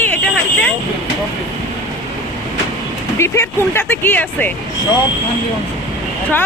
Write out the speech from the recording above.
এটা হাঁড়িতে বিফের কোনটাতে কি আছে? সব হান্ডি মাংস। সব।